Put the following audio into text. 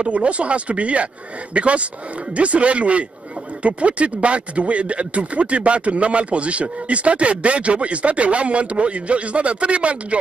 Will also has to be here, because this railway, to put it back to the way, to put it back to normal position, it's not a day job, it's not a 1 month job, it's not a 3 month job.